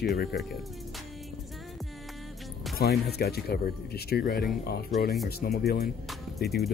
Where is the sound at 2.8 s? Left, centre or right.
Left.